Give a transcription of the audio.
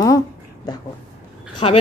দেখো খাবে।